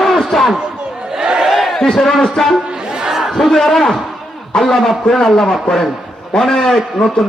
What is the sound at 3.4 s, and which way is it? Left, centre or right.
A man's voice, centre.